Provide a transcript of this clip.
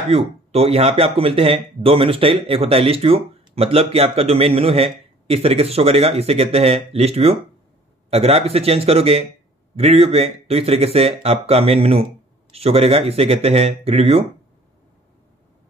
View, तो यहाँ पे आपको मिलते हैं दो मेनू स्टाइल। एक होता है लिस्ट व्यू, मतलब कि आपका जो मेन मेनू है इस तरीके से शो करेगा, इसे कहते हैं लिस्ट व्यू। अगर आप इसे चेंज करोगे ग्रिड व्यू पे तो इस तरीके से आपका main menu show करेगा, इसे कहते हैं ग्रिड व्यू।